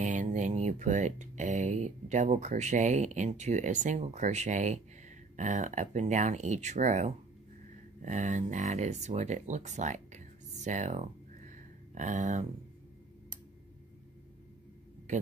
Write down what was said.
And then you put a double crochet into a single crochet up and down each row, and that is what it looks like. So, good.